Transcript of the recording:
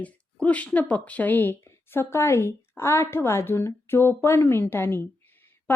कृष्ण पक्ष 1, सकाळी 8 वाजून 54 मिनिटांनी.